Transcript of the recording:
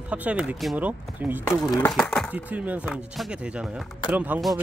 팝샤비 느낌으로 지금 이쪽으로 이렇게 뒤틀면서 이제 차게 되잖아요. 그런 방법이.